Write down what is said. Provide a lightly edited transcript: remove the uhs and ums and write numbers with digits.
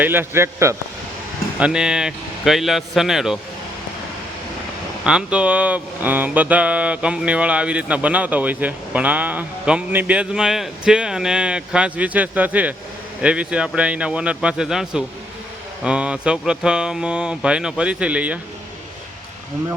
Kailash tractor અને કૈલાસ સનેડો. આમ તો બધા કંપનીવાળા આવી રીતના બનાવતા હોય છે, પણ આ કંપની બેઝમાં છે અને ખાસ વિશેષતા છે એ વિશે આપણે અહીંના ઓનર પાસે જાણશું. સૌપ્રથમ ભાઈનો પરિચય લઈએ. હું.